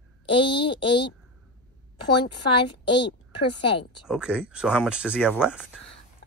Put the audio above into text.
88.58%. Okay, so how much does he have left?